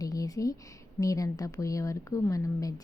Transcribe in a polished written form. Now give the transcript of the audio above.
కడిగేసి నీరంతా పోయే వరకు మనం.